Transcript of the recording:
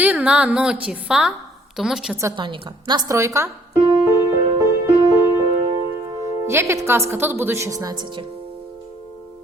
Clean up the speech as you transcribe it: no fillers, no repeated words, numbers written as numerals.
На ноті фа, тому що це тоніка. Настройка. Є підказка, тут будуть 16.